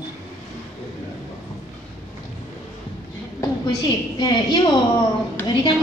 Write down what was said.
Dunque sì, io ritengo